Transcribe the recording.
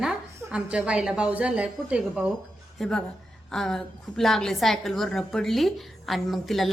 ना आमच्या बाईला भाऊ झालाय. कुठे ग भाऊ? हे बघा, खूप लागले, सायकलवरनं पडली आणि मग तिला.